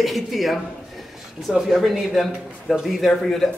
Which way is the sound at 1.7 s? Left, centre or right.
Centre.